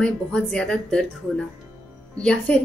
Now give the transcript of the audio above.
में बहुत ज्यादा दर्द होना या फिर।